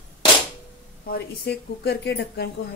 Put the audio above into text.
और इसे कुकर के ढक्कन को।